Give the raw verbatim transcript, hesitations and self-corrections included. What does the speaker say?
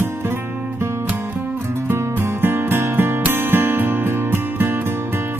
(no speech)